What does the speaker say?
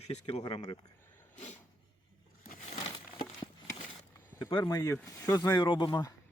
6 кг рибки. Тепер ми її, що з нею робимо?